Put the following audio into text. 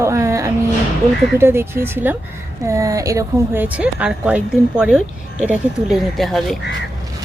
আমি ওলকপিটা দেখিয়েছিলাম, এরকম হয়েছে। আর কয়েকদিন পরেও এটাকে তুলে নিতে হবে।